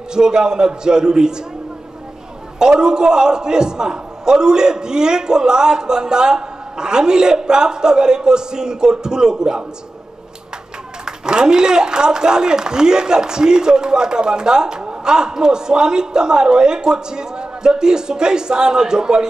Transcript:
जोगाउन जरुरी छ। अरूको अर्थदेशमा अरूले दिएको लाखभन्दा हामीले प्राप्त गरेको सिनको ठुलो कुरा हुन्छ। हामीले अर्काले दिएका चिजहरूबाट भन्दा आफ्नो स्वामित्वमा रहेको चिज जति सुकै सानो झोपडी।